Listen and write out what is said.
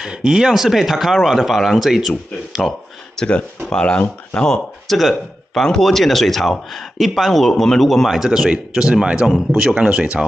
一样是配 Takara 的珐琅这一组。哦，这个珐琅，然后这个防泼溅的水槽，一般我们如果买这个水，就是买这种不锈钢的水槽。